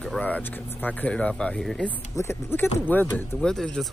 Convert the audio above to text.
Garage, because if I cut it off out here, it's look at the weather. The weather is just